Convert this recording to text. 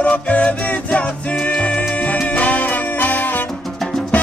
Que dice así.